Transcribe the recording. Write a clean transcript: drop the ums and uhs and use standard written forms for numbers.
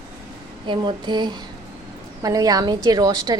এর মধ্যে মানে ওই আমের যে রসটা।